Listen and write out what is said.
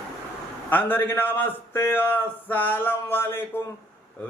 అందరికీ నమస్తే, అస్సలాం వాలేకుం.